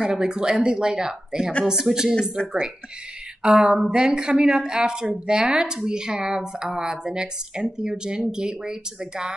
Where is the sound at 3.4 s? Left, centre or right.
Centre.